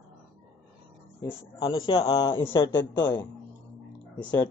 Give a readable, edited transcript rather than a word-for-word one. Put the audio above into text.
Ano siya, inserted to eh. Inserted.